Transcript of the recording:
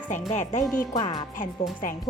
แสงแดดได้ดีกว่าแผ่นโปร่งแสง